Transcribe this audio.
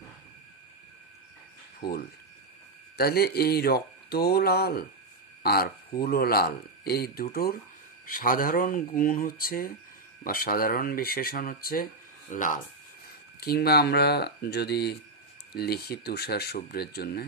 ফুল। তাহলে এই রক্ত লাল আর ফুলও লাল, এই দুটোর সাধারণ গুণ হচ্ছে বা সাধারণ বিশেষণ হচ্ছে লাল। কিংবা আমরা যদি লিখি তুষার শুভ্রের জন্য।